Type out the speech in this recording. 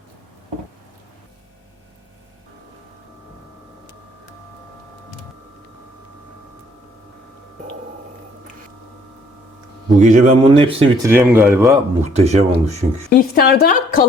Bu gece ben bunun hepsini bitireceğim galiba. Muhteşem olmuş çünkü. İftarda.